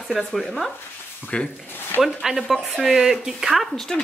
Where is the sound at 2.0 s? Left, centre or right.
Centre.